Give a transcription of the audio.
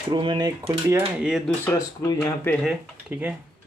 Screw मैंने एक खोल दिया, ये दूसरा स्क्रू यहाँ पे है, ठीक है।